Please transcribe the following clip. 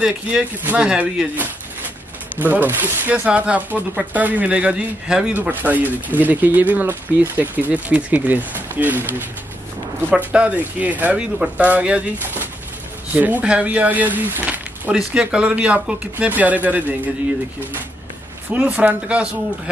देखिए कितना हैवी है जी। बिल्कुल। और इसके साथ आपको दुपट्टा भी मिलेगा जी, हैवी दुपट्टा। ये देखिए, ये देखिए, ये भी मतलब पीस चेक कीजिए, पीस की ग्रेस। ये लीजिए जी, दुपट्टा देखिए, हैवी दुपट्टा आ गया जी, सूट हैवी आ गया जी। और इसके कलर भी आपको कितने प्यारे प्यारे देंगे जी। ये देखिए जी, फुल फ्रंट का सूट।